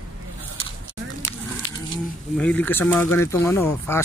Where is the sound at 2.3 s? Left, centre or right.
Centre.